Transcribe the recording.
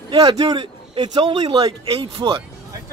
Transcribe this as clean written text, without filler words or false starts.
Yeah, dude, it's only like 8 foot.